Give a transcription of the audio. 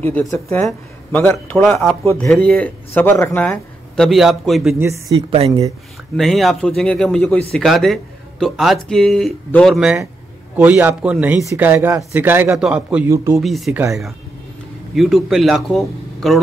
Video देख सकते हैं, मगर थोड़ा आपको धैर्य सब्र रखना है, तभी आप कोई बिजनेस सीख पाएंगे। नहीं आप सोचेंगे कि मुझे कोई सिखा दे, तो आज के दौर में कोई आपको नहीं सिखाएगा, सिखाएगा तो आपको यूट्यूब ही सिखाएगा। यूट्यूब पे लाखों करोड़ों।